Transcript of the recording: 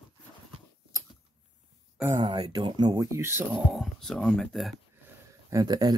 I don't know what you saw, so I'm at the